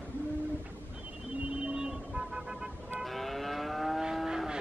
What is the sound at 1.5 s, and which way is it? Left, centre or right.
Vehicle, centre.